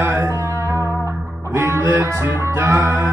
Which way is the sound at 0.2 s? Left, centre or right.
Right.